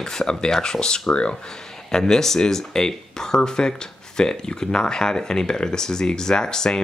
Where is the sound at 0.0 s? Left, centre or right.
Centre.